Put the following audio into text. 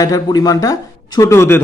এটার পরিমাণটা ছোট হতে।